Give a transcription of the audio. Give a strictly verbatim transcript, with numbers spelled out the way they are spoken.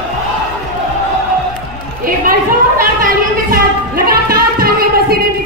एक बार जोरदार तालियों के साथ, लगातार तालियां बजती रहनी।